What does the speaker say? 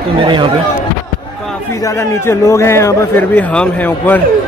तो मेरे यहाँ पे काफ़ी ज़्यादा नीचे लोग हैं यहाँ पर, फिर भी हम हैं ऊपर।